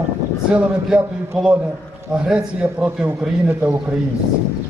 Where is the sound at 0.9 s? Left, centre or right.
Centre.